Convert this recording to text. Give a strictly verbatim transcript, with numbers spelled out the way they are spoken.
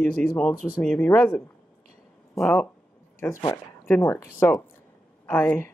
Use these molds with some U V resin. Well, guess what? Didn't work. So I